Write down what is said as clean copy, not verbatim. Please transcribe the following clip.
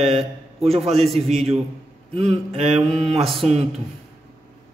Hoje eu vou fazer esse vídeo, é um assunto.